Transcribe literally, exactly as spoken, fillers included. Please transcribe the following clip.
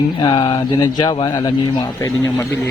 Uh, Dinadiawan, alam niyo yung mga pwede niyong mabili.